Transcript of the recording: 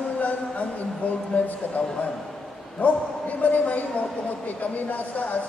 Ang involvement sa katawhan. No? Di man ni mahimo tungod kay kami nasa taas.